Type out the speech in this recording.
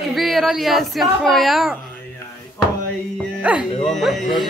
كبيرة لياسين خويا. ايوا مرحبا.